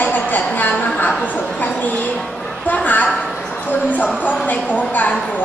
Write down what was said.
กันจัดงานมหากุศลครั้งนี้ เพื่อหาทุนสมทบในโครงการหลวง